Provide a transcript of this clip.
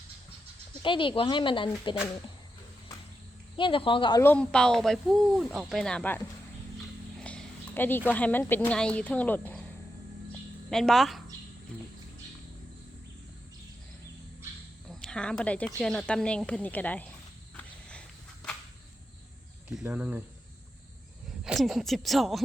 ใกล้ดีกว่าให้มันอันเป็นอันนี้ เงี้ยเจ้าของก็เอาล่มเป่าไปพูนออกไปหน้าบ้าน ก็ดีกว่าให้มันเป็นไงอยู่เทิงรถ แม่นบ่ หาบ่ได้จักเทื่อเนาะตำแหน่งเพิ่นนี่ก็ได้ ติดแล้วนั่นไง 12